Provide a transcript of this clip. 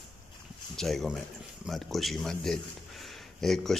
Sai com'è? Ma così mi ha detto. E così.